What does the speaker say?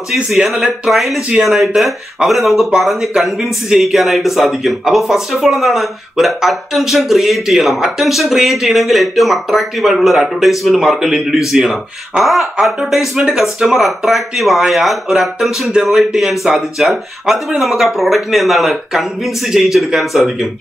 Purchase ചെയ്യാൻ അല്ലെ trial ചെയ്യാനായിട്ട് അവരെ നമുക്ക് പറഞ്ഞ് കൺവിൻസ് ചെയ്യിക്കാനായിട്ട് സാധിക്കും. അപ്പൊ first of all എന്താണ്, ഒരു അറ്റൻഷൻ ക്രിയേറ്റ് ചെയ്യണം. അറ്റൻഷൻ ക്രിയേറ്റ് ചെയ്യണമെങ്കിൽ ഏറ്റവും അട്രാക്റ്റീവ് ആയിട്ടുള്ള ഒരു അഡ്വർടൈസ്മെന്റ് മാർക്കറ്റിൽ ഇൻട്രൊഡ്യൂസ് ചെയ്യണം. ആ advertisement customer attractive ആയാൽ, ഒരു അറ്റൻഷൻ ജനറേറ്റ് ചെയ്യാൻ സാധിച്ചാൽ അതുവഴി നമുക്ക് ആ പ്രോഡക്റ്റിനെ എന്താണ് കൺവിൻസ് ചെയ്യിച്ചെടുക്കാൻ സാധിക്കും.